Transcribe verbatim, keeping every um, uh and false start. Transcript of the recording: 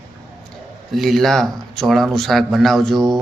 લીલા ચોળાનું શાક બનાવજો.